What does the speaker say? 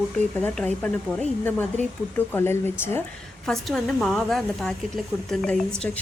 புட்டு இப்போ தான் ட்ரை பண்ண போகிறேன். இந்த மாதிரி புட்டு குழல் வச்சு ஃபஸ்ட்டு வந்து மாவை அந்த பாக்கெட்டில் கொடுத்துருந்த.